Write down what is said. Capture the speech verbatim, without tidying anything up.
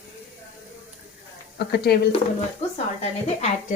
ఒక table spoon వరకు salt అనేది యాడ్.